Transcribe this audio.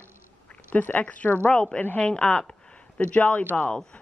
this extra rope and hang up the Jolly Balls.